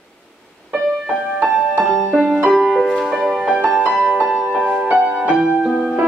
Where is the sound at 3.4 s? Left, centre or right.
Centre.